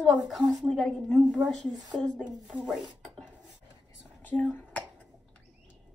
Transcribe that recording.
That's why we constantly gotta get new brushes because they break. Get some gel.